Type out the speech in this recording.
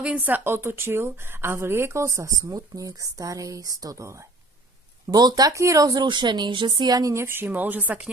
Sa otočil a vliekol sa smutne k starej stodole. Bol taký rozrušený, že si ani nevšimol, že sa k